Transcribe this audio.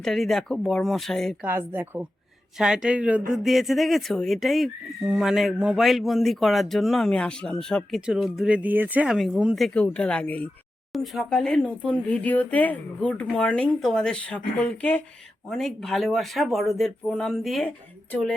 এটারই দেখো বরমশাইয়ের কাজ দেখো, শাড়িটারি রোদ্দুর দিয়েছে দেখেছো? এটাই মানে মোবাইল বন্দি করার জন্য আমি আসলাম। সব কিছু রোদ্দুরে দিয়েছে আমি ঘুম থেকে ওঠার আগেই। সকালে নতুন ভিডিওতে গুড মর্নিং তোমাদের সকলকে, অনেক ভালোবাসা, বড়দের প্রণাম দিয়ে চলে।